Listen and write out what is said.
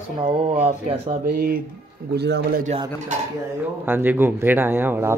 सुनाओ आप, कैसा भाई गुजरांवाले जाकर करके आए हो? हाँ जी, घूम फिर आए हैं और आप।